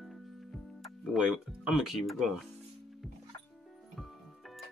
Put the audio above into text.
But wait, I'm gonna keep it going.